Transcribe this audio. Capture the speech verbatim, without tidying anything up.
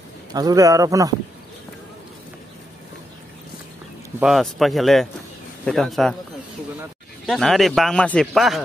Asuk de aro phano. Bas pakhele tetamsa. Na re bang masi pa.